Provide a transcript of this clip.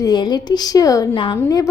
Reality show নাম নেব।